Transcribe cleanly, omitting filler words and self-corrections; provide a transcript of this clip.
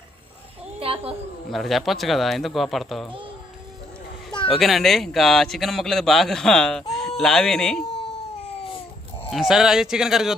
మరి చెప్పొచ్చు కదా, ఎందుకు కోపడతావు? ఓకేనండి, ఇంకా చికెన్ ముక్కలు అయితే బాగా లావేని. సరే రాజేష్, చికెన్ కర్రీ.